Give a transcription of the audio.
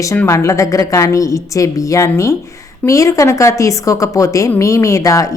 ration బండ్ల దగ్గర కానీ ఇచ్చే బియ్యాన్ని మీరు కనుక తీసుకోకపోతే మీ మీద